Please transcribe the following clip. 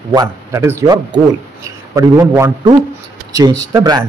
1. That is your goal, but you don't want to change the branch.